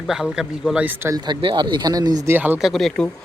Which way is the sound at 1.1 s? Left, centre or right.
Right.